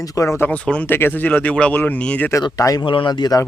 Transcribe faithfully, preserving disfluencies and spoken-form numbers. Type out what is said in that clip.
করে নেবো। তখন শোরুম থেকে এসেছিলো, দিয়ে ওরা বললো নিয়ে যেতে, তো টাইম হলো না। দিয়ে তারপর।